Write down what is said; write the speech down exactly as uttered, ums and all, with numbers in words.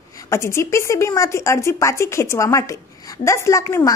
પછી જીપીસીબીમાંથી અરજી પાછી ખેંચવા માટે દસ લાખની માંગ.